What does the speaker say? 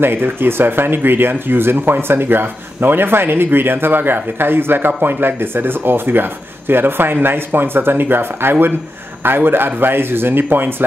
Negative k. So I find the gradient using points on the graph. Now when you're finding the gradient of a graph, you can't use like a point like this that is off the graph. So you have to find nice points that on the graph. I would advise using the points.